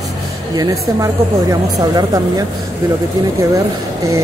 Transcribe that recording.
Y en ese marco podríamos hablar también de lo que tiene que ver.